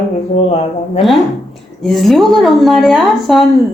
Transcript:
Kızıyorlar değil mi? İzliyorlar onlar ya. Sen.